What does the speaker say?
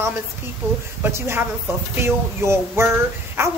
Promised people, but you haven't fulfilled your word. I